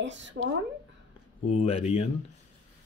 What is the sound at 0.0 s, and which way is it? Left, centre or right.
Speech, right.